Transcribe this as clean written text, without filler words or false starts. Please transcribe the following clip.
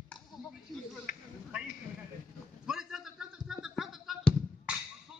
Смотри, центр, центр, центр, центр, центр.